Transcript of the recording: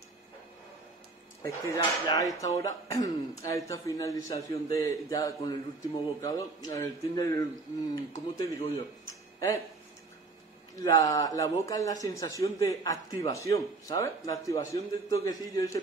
Es que ya a esta hora, a esta finalización de ya con el último bocado, tiene el, ¿cómo te digo yo? La boca es la sensación de activación, ¿sabes? La activación del toquecillo ese.